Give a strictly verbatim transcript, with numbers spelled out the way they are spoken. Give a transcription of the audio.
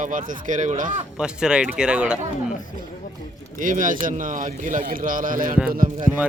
Versus కేరేగూడ. First ride కెరగూడ. ఏ match అన్న అగ్గిలు అగ్గిలు రాలాలి అంటున్నాం కానీ.